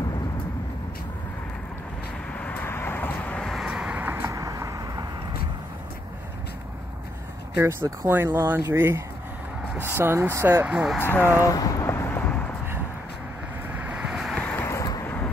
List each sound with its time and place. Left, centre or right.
2.3 s vehicle: centre
3.6 s a sound: centre
4.0 s vehicle: right
4.3 s vehicle: right
7.5 s speech: right
10.6 s speech: centre
11.0 s speech: left
11.3 s speech: left
11.9 s a sound: left
13.7 s vehicle: centre
14.1 s vehicle: centre
14.6 s vehicle: left
15.0 s vehicle: left